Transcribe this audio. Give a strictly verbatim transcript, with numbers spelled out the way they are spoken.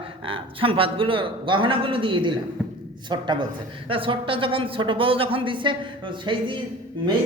সম্পদগুলো গহনাগুলো দিয়ে দিলাম, ছোট্টা বলছে। তা ছোট্টা যখন ছোটো বউ যখন দিছে, সেই যে মেয়ে।